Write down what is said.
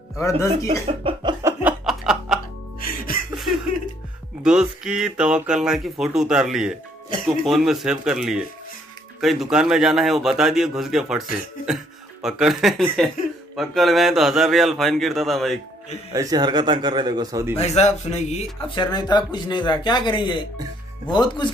और दोस्त की तवक्कलना की फोटो उतार लिए, उसको फोन में सेव कर लिए, कहीं दुकान में जाना है वो बता दिए, घुस गए फट से। पकड़ में आए तो 1000 रियाल फाइन गिरता था भाई। ऐसी हरकतें कर रहे देखो सऊदी में। भाई साहब सुनेगी, अफसर नहीं था, कुछ नहीं था, क्या करेंगे, बहुत कुछ।